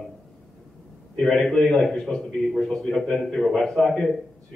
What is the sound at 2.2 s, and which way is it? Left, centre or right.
Mantra, centre.